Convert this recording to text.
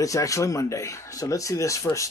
It's actually Monday. So let's see this first.